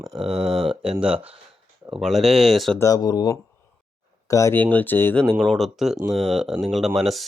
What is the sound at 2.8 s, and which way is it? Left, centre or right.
Speech, left.